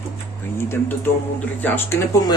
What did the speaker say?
Поїдемо додому, друзяшки, не помили.